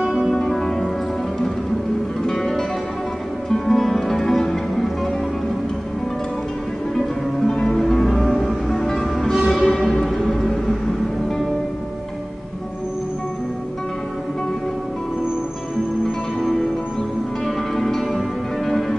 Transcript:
(no speech)